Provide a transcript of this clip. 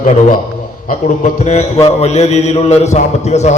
കടുവ ആ കുടുംബത്തിന് വലിയ രീതിയിലുള്ള ഒരു സാമ്പത്തിക സഹായം.